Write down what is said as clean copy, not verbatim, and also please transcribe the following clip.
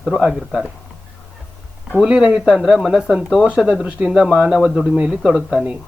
ಆಗಿರ್ತಾರೆ. ಕೂಲಿ ರಹಿತ ಅಂದ್ರೆ ಮನಸ್ಸಂತೋಷದ ದೃಷ್ಟಿಯಿಂದ ಮಾನವ ದುಡಿಮೆಯಲ್ಲಿ ತೊಡಗ್ತಾನೆ.